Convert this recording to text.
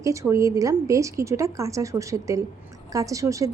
ছড়িয়ে দিলাম বেশ কিছুটা কাঁচা সর্ষের তেল। কাঁচা সর্ষের।